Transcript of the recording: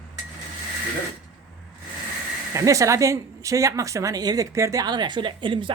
Öyle mi? Ya mesela ben şey yapmak istiyorum, hani evdeki perdeyi alır ya şöyle elimize.